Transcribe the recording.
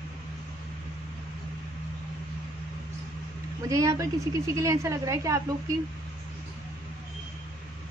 मुझे यहाँ पर किसी किसी के लिए ऐसा लग रहा है कि आप लोग की।